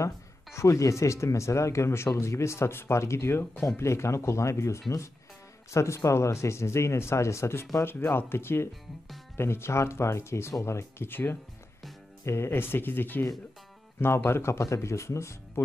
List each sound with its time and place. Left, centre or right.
0.6 s speech: left